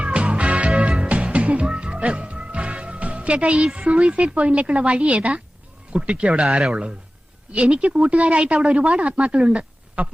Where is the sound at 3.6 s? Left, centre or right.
Centre.